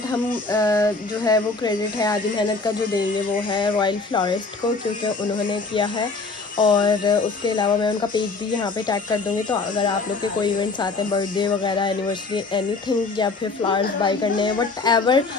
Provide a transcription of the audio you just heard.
हम जो है वो क्रेडिट है आधी मेहनत का जो देंगे वो है रॉयल फ्लोरिस्ट को, क्योंकि उन्होंने किया है। और उसके अलावा मैं उनका पेज भी यहाँ पे टैग कर दूँगी, तो अगर आप लोग के कोई इवेंट्स आते हैं, बर्थडे वगैरह, एनिवर्सरी, एनीथिंग, या फिर फ्लावर्स बाय करने हैं, what ever.